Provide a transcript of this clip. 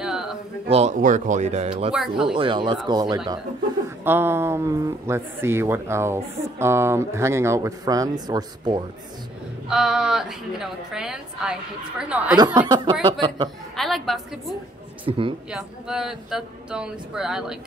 Yeah. Well, work holiday. Work holiday, yeah, I would say Let's call it like that. Let's see what else. Hanging out with friends or sports? Hanging out with friends. I hate sport. No, I like sport, but I like basketball. Yeah, but that's the only sport I like.